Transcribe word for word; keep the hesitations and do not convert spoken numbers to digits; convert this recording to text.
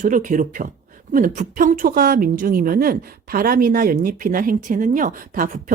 괴롭혀. 그러면은 부평초가 민중이면은 바람이나 연잎이나 행체는요, 다 부평.